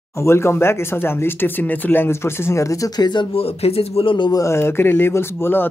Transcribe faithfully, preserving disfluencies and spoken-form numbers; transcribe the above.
Welcome back. यसमा चाहिँ हामीले steps in natural language processing हेर्दैछौँ। Phrasal बो फेजेस बोलो, लोबो के अरे लेबल्स बोल।